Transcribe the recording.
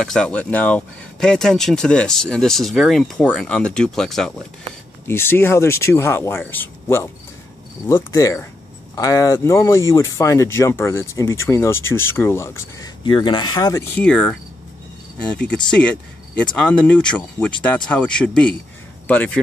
Outlet. Now, pay attention to this, and this is very important on the duplex outlet. You see how there's two hot wires? Well, look there. Normally you would find a jumper that's in between those two screw lugs. You're going to have it here, and if you could see it, it's on the neutral, which that's how it should be. But if you're